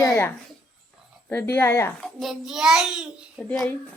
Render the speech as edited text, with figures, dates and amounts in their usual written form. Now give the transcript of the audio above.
ആയാ? റെഡിയായാ? റെഡിയായി. റെഡിയായി.